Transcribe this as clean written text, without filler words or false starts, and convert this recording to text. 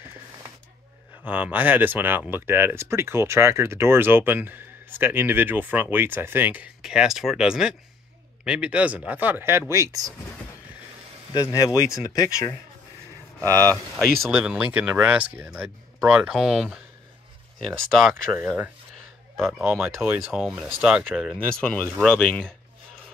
I had this one out and looked at it. It's a pretty cool tractor. The door is open. It's got individual front weights, I think. Cast for it, doesn't it? Maybe it doesn't. I thought it had weights. It doesn't have weights in the picture. I used to live in Lincoln, Nebraska, and I brought it home in a stock trailer. Brought all my toys home in a stock trailer, and this one was rubbing.